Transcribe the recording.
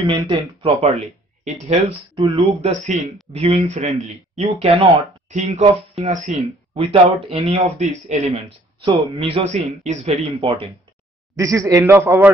Maintained properly. It helps to look the scene viewing friendly. You cannot think of a scene without any of these elements. So mise-en-scène is very important. This is end of our